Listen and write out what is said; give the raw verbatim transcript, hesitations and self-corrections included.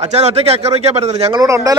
അച്ഛൻ ഒറ്റയ്ക്ക് ആക്രമിക്കാൻ പറ്റത്തില്ല, ഞങ്ങളോട് ഉണ്ടല്ലോ.